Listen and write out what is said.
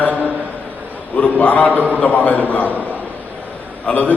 ஒரு பாராட்டு கூட்டமாக இருக்கலாம், அல்லது.